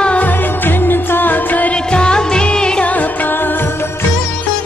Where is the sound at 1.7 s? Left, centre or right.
Centre.